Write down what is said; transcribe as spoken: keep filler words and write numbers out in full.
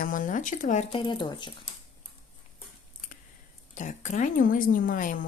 На четвертий рядочок. Так, крайню ми знімаємо.